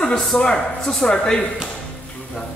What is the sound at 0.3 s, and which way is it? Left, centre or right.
A man's voice, centre.